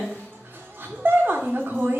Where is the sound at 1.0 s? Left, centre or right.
Right.